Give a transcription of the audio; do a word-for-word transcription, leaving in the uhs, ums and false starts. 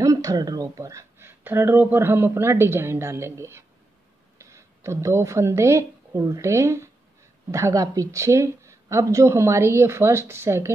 हम third row पर third row पर हम अपना डिजाइन डालेंगे। तो दो फंदे उल्टे, धागा पीछे। अब जो हमारी ये फर्स्ट सेकंड।